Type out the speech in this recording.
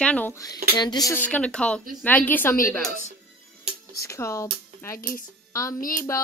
Channel, and this is gonna call Maggie's Amiibos. It's called Maggie's Amiibo.